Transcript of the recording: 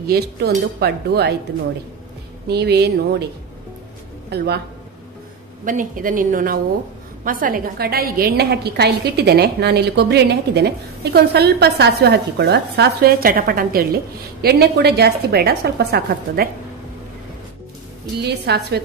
ಎಷ್ಟೊಂದು ಪಡ್ಡು ಆಯಿತು ನೋಡಿ, ನೀವೇ ನೋಡಿ ಅಲ್ವಾ. ಬನ್ನಿ, ಇದನ್ನಿನ್ನು ನಾವು ಮಸಾಲೆಗೆ ಕಡಾಯಿಗೆ ಎಣ್ಣೆ ಹಾಕಿ ಕಾಯ್ಲಿಕ್ಕೆ ಇಟ್ಟಿದ್ದೇನೆ. ನಾನಿಲ್ಲಿ ಕೊಬ್ಬರಿ ಎಣ್ಣೆ ಹಾಕಿದ್ದೇನೆ. ಈಗ ಒಂದು ಸ್ವಲ್ಪ ಸಾಸಿವೆ ಹಾಕಿಕೊಳ್ಳುವ. ಸಾಸಿವೆ ಚಟಪಟ ಅಂತ ಹೇಳಿ, ಎಣ್ಣೆ ಕೂಡ ಜಾಸ್ತಿ ಬೇಡ, ಸ್ವಲ್ಪ ಸಾಕಾಗ್ತದೆ. ಇಲ್ಲಿ ಸಾಸಿವೆ.